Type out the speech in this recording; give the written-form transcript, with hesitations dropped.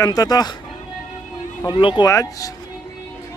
अंततः हम लोग को आज।